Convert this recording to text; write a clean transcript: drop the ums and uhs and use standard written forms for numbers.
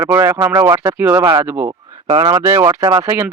তারপরে এখন আমরা হোয়াটসঅ্যাপ কীভাবে ভাড়া দেবো, কারণ আমাদের হোয়াটসঅ্যাপ আছে কিন্তু।